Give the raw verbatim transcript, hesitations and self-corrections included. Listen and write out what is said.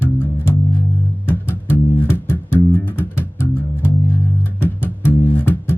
(no speech)